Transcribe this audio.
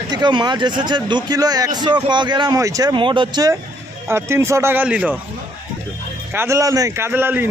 থেকেও মাছ এসেছে, 2 কিলো 100 গ্রাম হয়েছে, মোট হচ্ছে 300 টাকা নিল। কাতলা নেই, কাতলা।